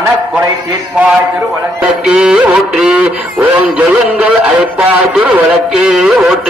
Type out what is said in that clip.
குறை தீர்ப்பாய் திருவழக்கே போற்றி. ஓம் ஜெயங்கள் அழைப்பாய் திருவழக்கே போற்றி.